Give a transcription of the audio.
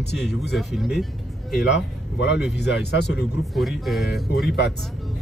Je vous ai filmé. Et là, voilà le visage. Ça, c'est le groupe Oribat.